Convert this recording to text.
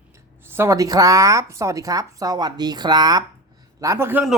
สวัสดีครับ สวัสดีครับ สวัสดีครับ ร้านพระเครื่อง